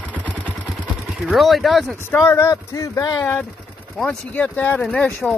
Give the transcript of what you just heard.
She really doesn't start up too bad once you get that initial